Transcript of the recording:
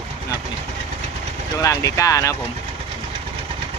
นะครับนี่ ช่วงล่างเดก้านะครับผม